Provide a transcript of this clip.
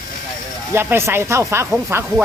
อย่าไปใส่เท่าฝาคงฝาขวด